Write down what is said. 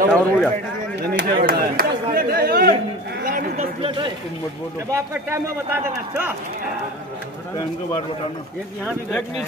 और हो गया। नीचे बैठा है। जब आपका टाइम है बता देना। अच्छा टाइम के बाद बताना। यहाँ भी।